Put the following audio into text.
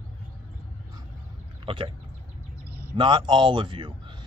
Okay, not all of you.